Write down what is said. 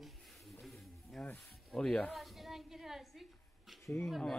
Evet. Oraya. Yavaş gelen girersek. Şeyin Ama.